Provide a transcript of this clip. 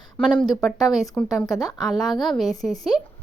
మనం దుపట్టా వేసుకుంటాం కదా, అలాగా వేసేసి.